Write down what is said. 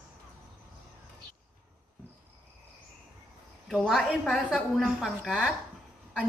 Gawain para sa unang pangkat.